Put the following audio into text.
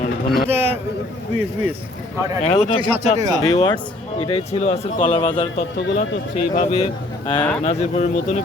ধন্যবাদ। 20 20। 1000 টাকা। ভিউয়ার্স, এটাই ছিল আজকের কলার বাজারের তথ্যগুলো। তো সেইভাবে নাজিরপুরের মতনই।